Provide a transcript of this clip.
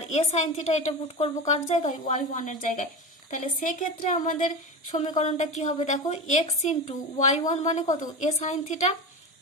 এ sine theta এটা put করবো কার জায়গায়? ওয়াই ওয়ানের জায়গায়। তাহলে সেক্ষেত্রে আমাদের সমীকরণটা কি হবে দেখো, x into Y one মানে কত? এ সাইন থিটা।